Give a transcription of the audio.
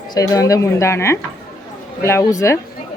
So இது வந்து முந்தான ப்ளவுஸு.